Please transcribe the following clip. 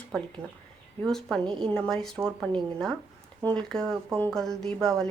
பண்ணிக்கணும். யூஸ் பண்ணி இந்த மாதிரி ஸ்டோர் பண்ணிங்கன்னா உங்களுக்கு பொங்கல், தீபாவளி.